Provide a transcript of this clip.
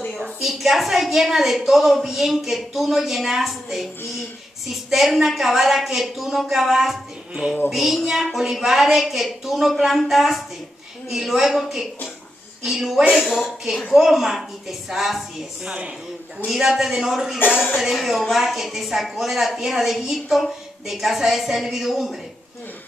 Y casa llena de todo bien que tú no llenaste, y cisterna cavada que tú no cavaste, viña, olivares que tú no plantaste, y luego que coma y te sacies. Cuídate de no olvidarte de Jehová, que te sacó de la tierra de Egipto, de casa de servidumbre.